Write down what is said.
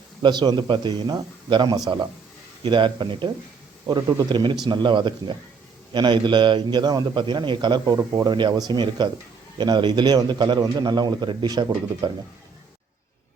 Plus வந்து பார்த்தீங்கன்னா கரம் மசாலா இதை ஆட் பண்ணிவிட்டு ஒரு 2 to 3 minutes நல்லா வதக்குங்க. ஏன்னா இதில் இங்கே தான் வந்து பார்த்தீங்கன்னா நீங்கள் கலர் பவுடர் போட வேண்டிய அவசியமே இருக்காது. ஏன்னா அதில் இதிலே வந்து கலர் வந்து நல்லா உங்களுக்கு ரெட்டிஷாக கொடுக்குது பாருங்கள்.